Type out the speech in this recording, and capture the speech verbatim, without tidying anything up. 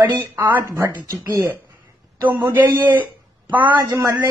बड़ी आंत फट चुकी है, तो मुझे ये पांच मरले।